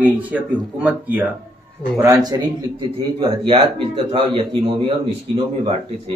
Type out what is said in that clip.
Asia पे हुकूमत किया, कुरान शरीफ लिखते थे, जो हदियात मिलता था यतीमों में और मिस्किनों में बांटते थे।